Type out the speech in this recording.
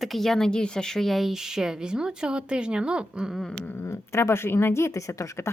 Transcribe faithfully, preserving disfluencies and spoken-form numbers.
Таки я надіюся, що я її ще візьму цього тижня. Ну, м, треба ж і надіятися трошки. Так.